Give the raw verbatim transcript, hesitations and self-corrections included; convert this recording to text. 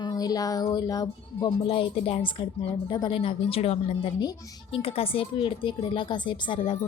ఇలా ఇలా బొమ్మలా అయితే డ్యాన్స్ కడుతున్నాడు అనమాట. భలే నవ్వించాడు మమ్మల్ని అందరినీ. ఇంకా కాసేపు వీడితే ఇక్కడ ఇలా కాసేపు సరదాగా.